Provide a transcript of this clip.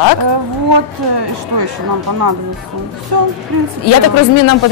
Вот, что еще нам понадобится? Все, в принципе. Я так розумію, нам потрібно.